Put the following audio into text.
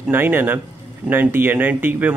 9 है ना, 90 है, 90 पे।